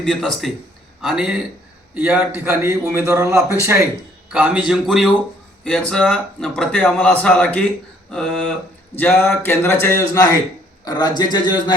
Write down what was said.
देत असते आणि या ठिकाणी उमेदवारांना अपेक्षा आहे का आम्ही जिंकून येऊ. याचा प्रत्यय आम्हाला असा आला की ज्या केंद्राच्या योजना आहेत, राज्याच्या ज्या योजना.